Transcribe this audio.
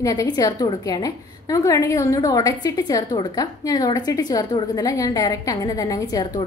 ഇതിനകത്തേക്ക് ചേർത്ത് കൊടുക്കുകയാണ്. നമുക്ക് വേണമെങ്കിൽ ഒന്നുകൂടെ ഉടച്ചിട്ട് ചേർത്ത് കൊടുക്കാം. ഞാനിത് ഉടച്ചിട്ട് ചേർത്ത് കൊടുക്കുന്നില്ല, ഞാൻ ഡയറക്റ്റ് അങ്ങനെ തന്നെ അങ്ങ് ചേർത്ത് കൊടുക്കും.